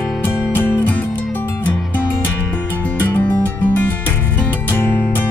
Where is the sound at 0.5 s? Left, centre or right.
Left.